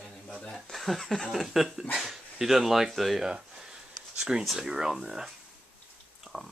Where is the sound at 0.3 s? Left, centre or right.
Centre.